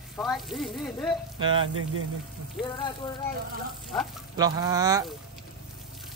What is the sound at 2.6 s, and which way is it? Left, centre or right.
Speech, centre.